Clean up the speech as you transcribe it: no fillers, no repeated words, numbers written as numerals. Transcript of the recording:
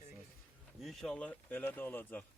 İnşallah elə də olacaq.